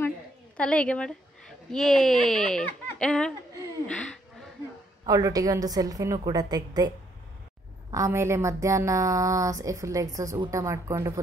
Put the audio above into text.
ತಲೆ ಹೀಗೆ ಮಾಡು. ಏ ಅವಳೊಟ್ಟಿಗೆ ಒಂದು ಸೆಲ್ಫಿನೂ ಕೂಡ ತೆಗೆದೆ. ಆಮೇಲೆ ಮಧ್ಯಾಹ್ನ ಫುಲ್ ಎಕ್ಸಸ್ ಊಟ ಮಾಡಿಕೊಂಡು.